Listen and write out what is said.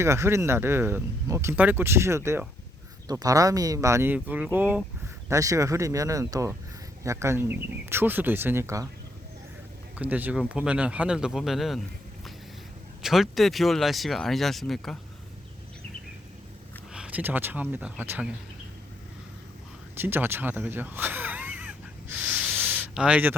날씨가 흐린 날은 뭐 긴팔 입고 치셔도 돼요. 또 바람이 많이 불고 날씨가 흐리면은 또 약간 추울 수도 있으니까. 근데 지금 보면은 하늘도 보면은 절대 비 올 날씨가 아니지 않습니까? 진짜 화창합니다. 화창해. 진짜 화창하다, 그죠? 아, 이제.